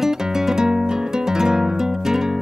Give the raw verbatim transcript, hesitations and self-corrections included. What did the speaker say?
(no speech)